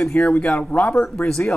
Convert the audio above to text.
In here we got Robert Brazile.